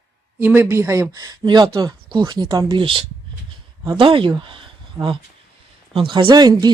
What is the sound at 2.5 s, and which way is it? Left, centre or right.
Speech, right.